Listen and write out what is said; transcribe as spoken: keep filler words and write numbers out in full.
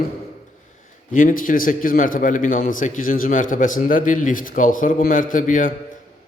Yeni tikili səkkiz mərtəbəli binanın səkkizinci mərtəbəsindədir. Lift qalxır bu mərtəbəyə.